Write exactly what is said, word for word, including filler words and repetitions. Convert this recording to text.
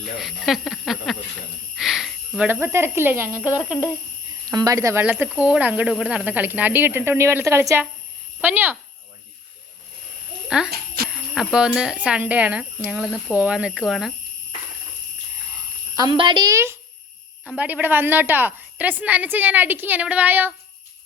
ഇവിടെ ഇപ്പോൾ തിരക്കില്ല, ഞങ്ങൾക്ക് തിരക്കുണ്ട്. അമ്പാടിത്ത വെള്ളത്തിൽ കൂടെ അങ്ങോട്ടും ഇങ്ങോട്ടും നടന്ന് കളിക്കണം. അടി കിട്ടിട്ട് ഉണ്ണി വെള്ളത്തിൽ കളിച്ചാ പൊന്നോ. ആ, അപ്പോൾ ഒന്ന് സൺഡേ ആണ്, ഞങ്ങളിന്ന് പോവാൻ നിൽക്കുവാണ്. അമ്പാടി, അമ്പാടി ഇവിടെ വന്നോട്ടോ. ഡ്രസ്സ് നനച്ച് ഞാൻ അടിക്കും. ഞാൻ ഇവിടെ വായോ.